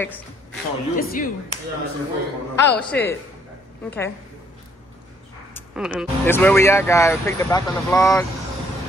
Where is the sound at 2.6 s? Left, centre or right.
Centre.